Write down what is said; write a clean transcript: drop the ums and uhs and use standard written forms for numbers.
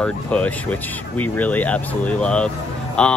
Push, which we really absolutely love.